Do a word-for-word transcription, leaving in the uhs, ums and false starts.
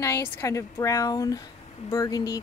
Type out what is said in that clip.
Nice kind of brown burgundy.